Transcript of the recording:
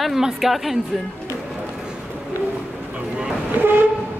Macht gar keinen Sinn.